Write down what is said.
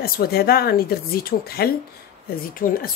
الأسود هذا راني درت زيتون كحل، زيتون.